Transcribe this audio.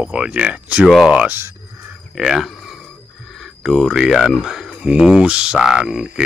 Pokoknya jos ya. Durian Musang.